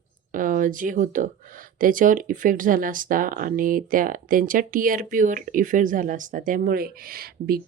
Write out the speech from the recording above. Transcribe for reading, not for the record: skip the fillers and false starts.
जे होतं त्याच्यावर इफेक्ट झाला असता आणि त्यांच्या TRPवर इफेक्ट झाला असता. त्यामुळे बिग.